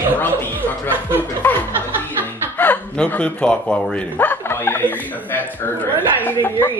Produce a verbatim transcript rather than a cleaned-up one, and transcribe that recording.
Grumpy, you talked about pooping. Eating. No poop talk while we're eating. Oh yeah, you're eating a fat turd right We're not eating, you're eating.